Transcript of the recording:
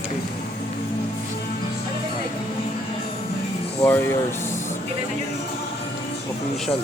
Warriors. Official.